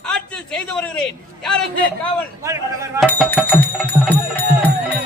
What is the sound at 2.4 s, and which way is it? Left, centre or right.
Speech, centre.